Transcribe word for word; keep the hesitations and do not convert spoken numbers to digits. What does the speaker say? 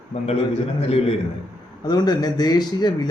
ബംഗാൾ വിഭജനം നിലവിൽ വരുന്നത്. അതുകൊണ്ട് തന്നെ ദേശീയ.